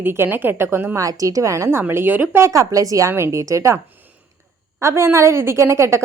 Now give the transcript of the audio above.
രീതിക്ക് തന്നെ കെട്ടൊക്കെ ഒന്ന് മാറ്റിയിട്ട് വേണം നമ്മൾ ഈ ഒരു പാക്ക് അപ്ലൈ ചെയ്യാൻ വേണ്ടിയിട്ട് കേട്ടോ. അപ്പോൾ ഞാൻ നല്ല രീതിക്ക് തന്നെ കെട്ടൊക്കെ.